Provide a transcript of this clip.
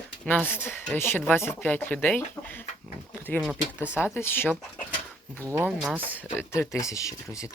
У нас ще 25 людей. Потрібно підписатись, щоб було у нас 3000, друзі.